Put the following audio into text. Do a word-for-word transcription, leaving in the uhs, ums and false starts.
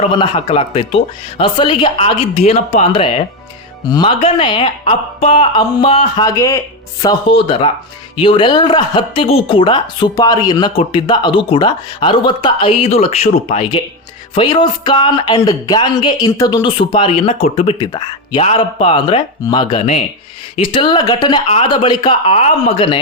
ಹಾಕಲಾಗ್ತಾ ಇತ್ತು. ಅಸಲಿಗೆ ಆಗಿದ್ದೇನಪ್ಪ ಅಂದ್ರೆ, ಮಗನೇ ಅಪ್ಪ, ಅಮ್ಮ ಹಾಗೆ ಸಹೋದರ ಇವರೆಲ್ಲರ ಹತ್ಯೆಗೂ ಕೂಡ ಸುಪಾರಿಯನ್ನ ಕೊಟ್ಟಿದ್ದ. ಅದು ಕೂಡ ಅರವತ್ತ ಐದು ಲಕ್ಷ ರೂಪಾಯಿಗೆ. ಫೈರೋಜ್ ಖಾನ್ ಅಂಡ್ ಗ್ಯಾಂಗ್ಗೆ ಇಂಥದ್ದೊಂದು ಸುಪಾರಿಯನ್ನ ಕೊಟ್ಟು ಬಿಟ್ಟಿದ್ದ. ಯಾರಪ್ಪ ಅಂದ್ರೆ ಮಗನೇ. ಇಷ್ಟೆಲ್ಲ ಘಟನೆ ಆದ ಬಳಿಕ ಆ ಮಗನೇ.